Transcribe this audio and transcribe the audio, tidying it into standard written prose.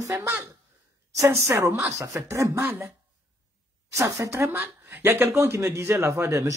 Fait mal. Sincèrement, ça fait très mal. Hein. Ça fait très mal. Il y a quelqu'un qui me disait la fois dernière, M.